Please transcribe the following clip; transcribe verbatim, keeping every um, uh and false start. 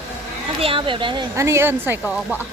ถ้าสิเอาแบบใดเฮ้ย อันนี้เอิ้นใส่กรอกบ่?